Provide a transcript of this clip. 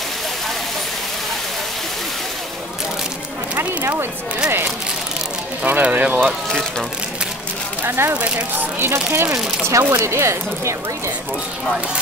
How do you know it's good? I don't know, they have a lot to choose from. I know, but there's, you can't even tell what it is. You can't read it.